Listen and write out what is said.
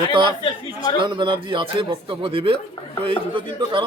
নেতা সায়ন ব্যানার্জি আছে, বক্তব্য দেবে। তো এই দুটো তিনটো কারণ।